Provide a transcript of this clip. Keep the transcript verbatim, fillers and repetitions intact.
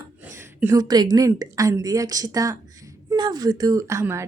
నువ్వు ప్రెగ్నెంట్ అంది అక్షిత నవ్వుతూ. ఆ మాట.